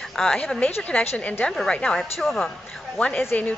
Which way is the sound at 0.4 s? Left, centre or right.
Left.